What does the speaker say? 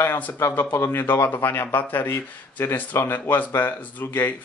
Mający prawdopodobnie do ładowania baterii, z jednej strony USB, z drugiej.